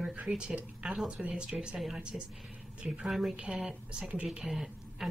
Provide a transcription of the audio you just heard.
Recruited adults with a history of cellulitis through primary care, secondary care, and